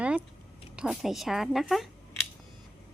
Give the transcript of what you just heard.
ร์จ ถอดสายชาร์จนะคะ